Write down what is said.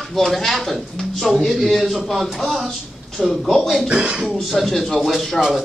Going to happen. So it is upon us to go into schools such as West Charlotte.